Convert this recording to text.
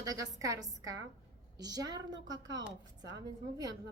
Madagaskarska, ziarno kakaowca, więc mówiłam, że